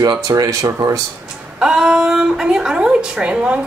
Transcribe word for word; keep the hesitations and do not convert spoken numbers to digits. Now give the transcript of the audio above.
You up to race short course? Um, I mean, I don't really train long.